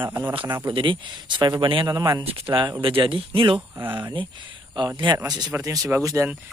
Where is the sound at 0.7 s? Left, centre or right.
Right.